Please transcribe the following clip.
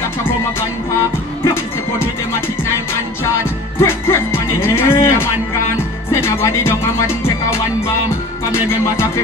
Come a gun park. Block step out with them at the time and charge. Press, press on the trigger, see a man gone. Send a body down a man take a one bomb. Family members of